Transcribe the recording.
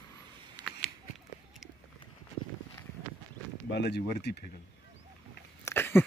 बालाजी वरती फेकल.